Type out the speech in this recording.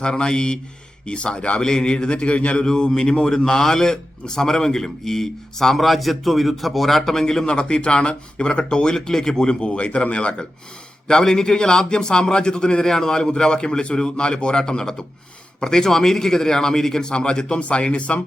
സാധാരണ ഈ രാവിലെ എഴുന്നേറ്റ് കഴിഞ്ഞാൽ ഒരു മിനിമം ഒരു 4 സമരമെങ്കിലും, ഈ സാമ്രാജ്യത്വ വിരുദ്ധ പോരാട്ടമെങ്കിലും നടത്തിയിട്ടാണ് ഇവരൊക്കെ ടോയ്ലറ്റിലേക്ക് പോലും പോവുക. ഇത്തരം നേതാക്കൾ രാവിലെ എണീറ്റ് കഴിഞ്ഞാൽ ആദ്യം സാമ്രാജ്യത്വത്തിനെതിരെയാണ് 4 മുദ്രാവാക്യം വിളിച്ചൊരു 4 പോരാട്ടം നടത്തും. പ്രത്യേകിച്ചും അമേരിക്കക്കെതിരെയാണ്. അമേരിക്കൻ സാമ്രാജ്യത്വം, സയണിസം.